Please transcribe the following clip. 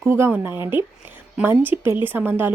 ఎక్కువగా ఉన్నాయండి. మంచి పెళ్లి సంబంధాలు.